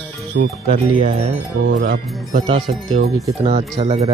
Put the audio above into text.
Shoot कर लिया है और आप बता सकते हो कि कितना अच्छा लग रहा है।